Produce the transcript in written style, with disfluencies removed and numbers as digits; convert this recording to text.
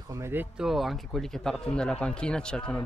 Come detto, anche quelli che partono dalla panchina cercano